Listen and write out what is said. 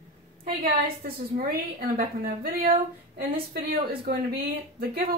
Hey guys, this is Marie and I'm back with another video, and this video is going to be the giveaway.